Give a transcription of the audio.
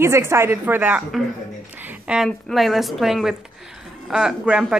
He's excited for that. And Layla's playing with Grandpa.